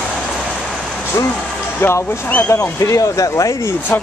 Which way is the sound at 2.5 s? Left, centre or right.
Left.